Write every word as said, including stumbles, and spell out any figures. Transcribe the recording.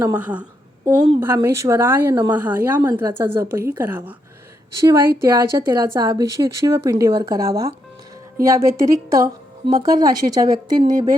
नमहा, ओम भामेश्वराय नमहा या मंत्राचा जपही करावा. शिवाय तिळाच्या तेलाचा अभिषेक शिवपिंडीवर करावा. या व्यतिरिक्त मकर राशीच्या व्यक्तींनी बेल.